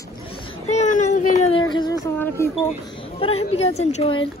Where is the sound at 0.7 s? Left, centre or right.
Left.